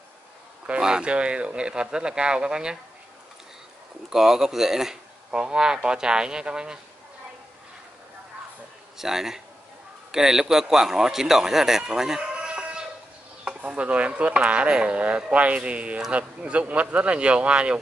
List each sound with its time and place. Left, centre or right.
0.7 s speech: centre
4.1 s speech: centre
8.9 s speech: centre
12.4 s chicken: centre
13.4 s speech: centre